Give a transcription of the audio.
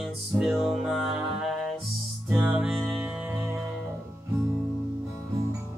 Spill my stomach.